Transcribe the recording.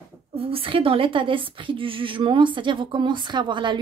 Vous serez dans l'état d'esprit du jugement, c'est-à-dire vous commencerez à voir la